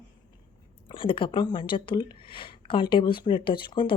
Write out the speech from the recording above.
அதுக்கப்புறம் மஞ்சத்தூள் 1/4 table spoon எடுத்து வச்சுருக்கோம். இந்த